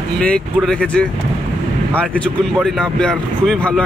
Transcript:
মেঘ করে রেখেছে, আর কিছুক্ষণ পরই নামবে। আর খুবই ভালো।